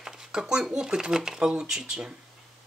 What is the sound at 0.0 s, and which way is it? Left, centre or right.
Speech, centre.